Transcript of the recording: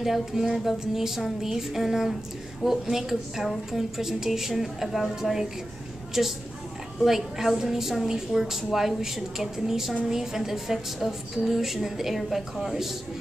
Out more about the Nissan Leaf, and we'll make a PowerPoint presentation about how the Nissan Leaf works, why we should get the Nissan Leaf, and the effects of pollution in the air by cars.